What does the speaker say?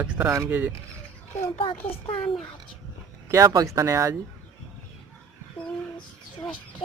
पाकिस्तान के। क्यों पाकिस्तान है आज? क्या पाकिस्तान है आज?